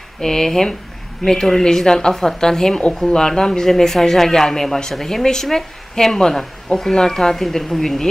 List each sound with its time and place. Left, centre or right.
0.2 s speech: centre